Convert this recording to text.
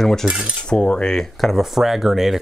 Which is for a kind of a frag grenade, a